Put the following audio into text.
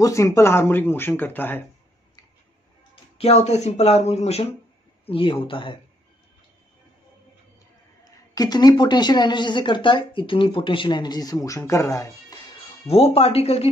वो simple harmonic motion करता है। क्या होता है simple harmonic motion? ये होता है। कितनी पोटेंशियल एनर्जी से करता है? इतनी पोटेंशियल एनर्जी से मोशन कर रहा है। वो पार्टिकल की।